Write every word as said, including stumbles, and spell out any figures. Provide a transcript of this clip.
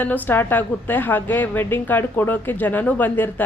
Start ಆಗುತ್ತೆ. ಹಾಗೆ wedding card ಕೊಡೋಕೆ ಜನನೂ ಬಂದಿರ್ತಾರೆ.